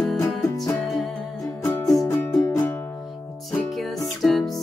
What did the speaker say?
chance. You take your steps.